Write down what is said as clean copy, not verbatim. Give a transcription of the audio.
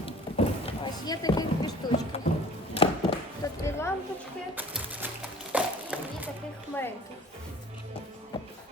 Ось є таких дві штучки. Тут дві лампочки і дві таких хмаринки.